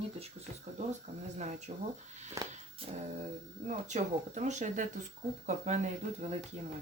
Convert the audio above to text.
Ниточку з Скадовськом, не знаю чого. Ну, чого? Тому що йде туз кубка, в мене йдуть великі емоції.